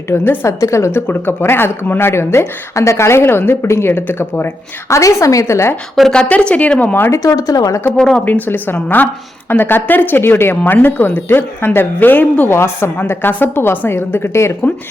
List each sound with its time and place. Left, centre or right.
0.1 s speech: left
4.9 s speech: left
6.0 s speech: centre
7.1 s speech: left
7.9 s speech: centre
8.2 s speech: left
12.5 s speech: left